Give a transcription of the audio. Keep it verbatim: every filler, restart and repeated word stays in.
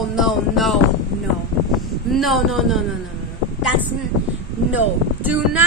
No, no, no. No, no, no, no, no, no. That's no. Do not.